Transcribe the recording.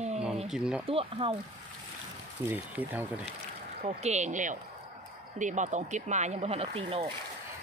นอนกินแล้ว ตัวเฮา นี่เห็ดเฮาก็ได้ พอแกงแล้ว เดี๋ยวบ่าวตองเก็บมายังบ่ทันเอาตีนออก